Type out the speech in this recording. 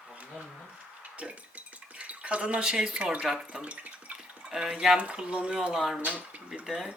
Onlar mı? Kadına şey soracaktım. Yem kullanıyorlar mı? Bir de.